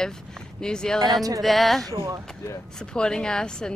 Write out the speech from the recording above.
New Zealand there supporting us and.